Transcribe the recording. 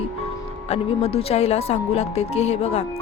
अन्वी मधूच्या आईला सांगू लागते की हे बघा.